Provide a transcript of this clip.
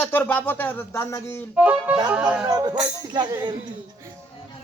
তোর বাপতে দাঁত নাগিল। দাঁত লাগে।